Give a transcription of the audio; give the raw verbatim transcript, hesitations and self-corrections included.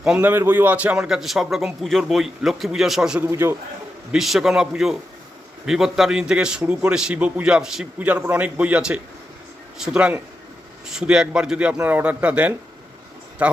কম দামের বইও আছে আমার কাছে, সব রকম পুজোর বই, লক্ষ্মী পূজা, সরস্বতী পুজো, বিশ্বকর্মা পুজো, বিপত্তারিণী থেকে শুরু করে শিব পূজা, শিব পূজার উপর অনেক বই আছে। সুতরাং শুধু একবার যদি আপনারা অর্ডারটা দেন।